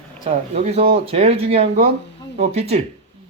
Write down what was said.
자, 여기서 제일 중요한 건 빗질.